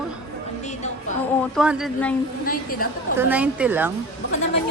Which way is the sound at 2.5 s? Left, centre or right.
Left.